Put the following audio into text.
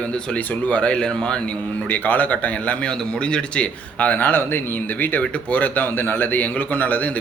வந்து சொல்லுவாரா, இல்லைம்மா நீ உன்னுடைய காலகட்டம் எல்லாமே வந்து முடிஞ்சிடுச்சு, அதனால் வந்து நீ இந்த வீட்டை விட்டு போகிறது தான் வந்து நல்லது, எங்களுக்கும் நல்லது, இந்த